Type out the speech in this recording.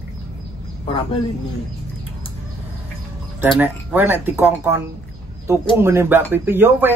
Ora baleni. Dan nek kowe nek dikongkon tuku nggone Mbak Pipi ya.